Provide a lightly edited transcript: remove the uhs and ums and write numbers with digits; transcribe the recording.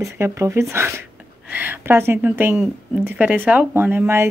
Isso aqui é provisório. Pra gente não tem diferença alguma, né? Mas